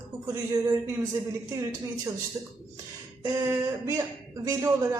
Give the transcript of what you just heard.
Bu projeyi öğretmenimizle birlikte yürütmeye çalıştık. Bir veli olarak